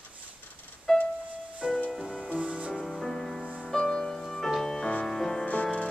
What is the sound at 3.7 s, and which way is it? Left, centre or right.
Music, centre.